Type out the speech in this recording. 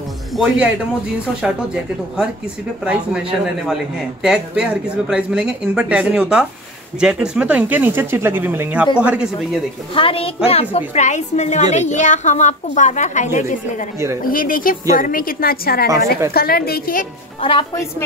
कोई भी आइटम हो, जीन्स हो, शर्ट हो, जैकेट हो, हर किसी पे प्राइस मेंशन रहने वाले हैं। टैग पे हर किसी पे प्राइस मिलेंगे, इन पर टैग नहीं होता जैकेट्स में, तो इनके नीचे चिट लगी भी मिलेंगे आपको हर किसी पे। ये देखिए हर एक में आपको प्राइस मिलने वाले हैं। ये हम आपको बार बार हाईलाइट इसलिए करेंगे। ये देखिए फर में कितना अच्छा रहने वाला है, कलर देखिए, और आपको इसमें।